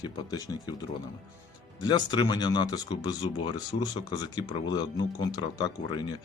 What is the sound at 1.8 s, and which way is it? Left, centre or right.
Speech, centre.